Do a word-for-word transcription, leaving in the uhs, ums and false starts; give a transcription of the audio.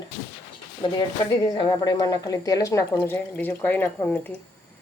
બધી એડ કરી દીધી છે. હવે આપણે એમાં ખાલી તેલ જ નાખવાનું છે, બીજું કંઈ નાખવાનું નથી.